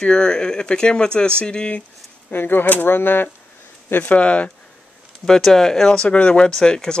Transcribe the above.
If it came with a CD, then go ahead and run that. And also go to the website, because